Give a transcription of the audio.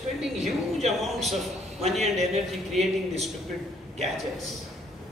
Spending huge amounts of money and energy creating these stupid gadgets.